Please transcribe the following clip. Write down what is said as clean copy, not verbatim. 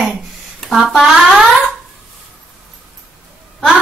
पापा।